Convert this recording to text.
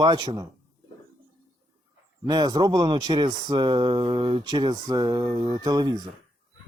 Оплачену, не зроблену через телевізор.